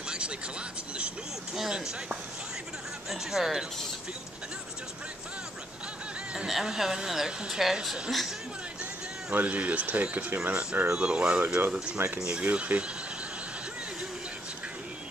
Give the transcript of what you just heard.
And it hurts. And I'm having another contraction. What did you just take a few minutes or a little while ago that's making you goofy?